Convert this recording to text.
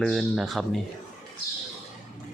ริญนะครับนี่